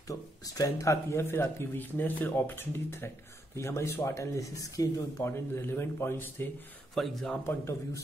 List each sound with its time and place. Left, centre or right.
0.1 s speech: left
5.2 s speech: left
7.0 s speech: centre
7.4 s speech: left